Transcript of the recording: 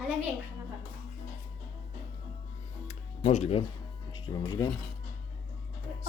Ale większa na pewno. Możliwe. Możliwe, możliwe.